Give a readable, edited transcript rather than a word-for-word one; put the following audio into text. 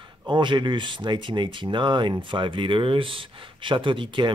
Angelus 1989, 5 liters. Chateau d'Yquem